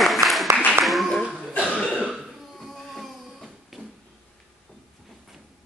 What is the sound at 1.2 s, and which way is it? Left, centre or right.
Cough, centre.